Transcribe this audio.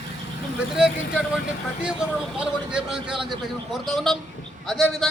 వ్యతిరేకించేటువంటి ప్రతి ఒక్కరు పాల్గొని జయప్రదం చేయాలని చెప్పేసి మేము కోరుతా ఉన్నాం. అదేవిధంగా.